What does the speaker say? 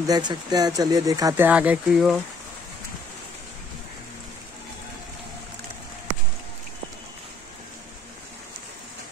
देख सकते हैं। चलिए दिखाते हैं आगे की ओर।